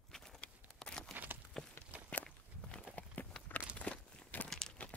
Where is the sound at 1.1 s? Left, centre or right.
Right.